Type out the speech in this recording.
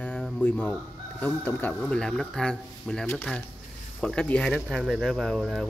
11 thì có tổng cộng có 15 nấc thang, 15 nấc thang. Khoảng cách giữa hai nấc thang này ra vào là.